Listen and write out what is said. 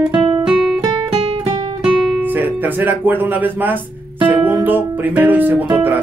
Tercera cuerda una vez más, segundo, primero y segundo traste.